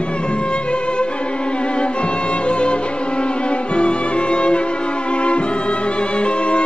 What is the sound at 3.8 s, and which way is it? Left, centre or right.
Music, left.